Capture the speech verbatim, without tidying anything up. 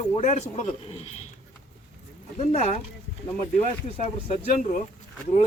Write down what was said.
ಓಡಾಡಿಸಿ ಹೊಡೆದ್ರು. ಅದನ್ನ ನಮ್ಮ D Y S P ಸಾಹೇಬ್ರು ಸಜ್ಜನರು ಅದ್ರೊಳಗೆ.